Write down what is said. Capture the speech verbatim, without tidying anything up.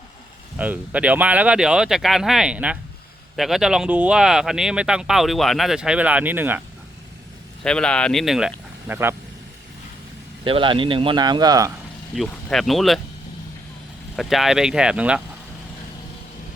เออ ก็เดี๋ยวมาแล้วก็เดี๋ยวจัดการให้นะ แต่ก็จะลองดูว่าคันนี้ไม่ตั้งเป้าดีกว่า น่าจะใช้เวลานิดนึงอ่ะ ใช้เวลานิดนึงแหละนะครับ ใช้เวลานิดนึงหม้อน้ำก็อยู่แถบนู้นเลย กระจายไปอีกแถบหนึ่งแล้ว